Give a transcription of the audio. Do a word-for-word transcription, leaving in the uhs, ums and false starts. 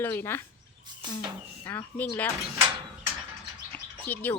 เลยนะ อืมเอานิ่งแล้ว คิดอยู่